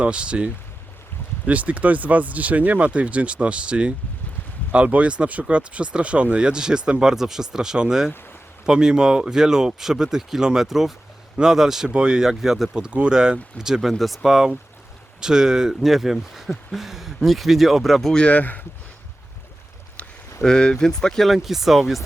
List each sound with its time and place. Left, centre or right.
0.0 s speech: centre
18.2 s speech: left
20.4 s speech: centre
21.2 s speech: centre